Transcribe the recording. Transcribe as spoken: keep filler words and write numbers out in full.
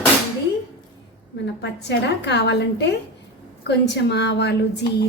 అండి మన పచ్చడ. కావాలంటే కొంచెం ఆవాలు, జీ.